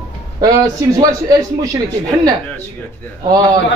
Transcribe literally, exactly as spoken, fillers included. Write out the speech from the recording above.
آه، السي مزوار اسمه شريكي الحناء. آه.